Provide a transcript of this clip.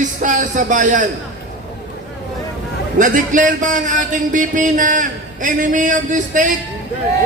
Sa bayan. Na-declare ba ang ating VP na enemy of the state?